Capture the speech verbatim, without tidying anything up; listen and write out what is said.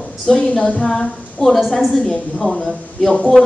所以呢，他过了三四年以后呢，有过。